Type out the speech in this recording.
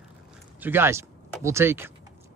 So guys, we'll take